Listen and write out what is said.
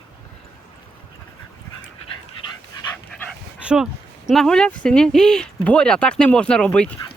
Що, нагулявся, ні? Боря, так не можна робити.